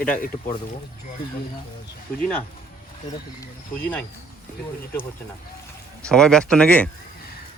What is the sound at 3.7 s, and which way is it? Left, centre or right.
Speech, centre.